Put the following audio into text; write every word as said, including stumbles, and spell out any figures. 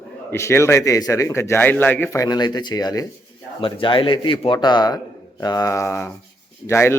ఈ షీల్డర్ అయితే వేశారు. ఇంకా జాయిల్ లాగి ఫైనల్ అయితే చేయాలి. మరి జాయిల్ అయితే ఈ పూట ఆ, జాయిల్.